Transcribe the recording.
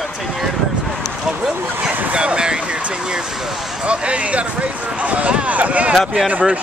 10-year anniversary. Oh, really? Yeah. We got married here 10 years ago. Oh, and you got a razor. Oh, wow. Yeah. Happy anniversary.